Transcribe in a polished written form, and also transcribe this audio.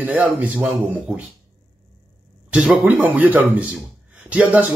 Naye alumizibwa ng'omukubi. Tekibakulima mbu ye talumizibwa. Teargas.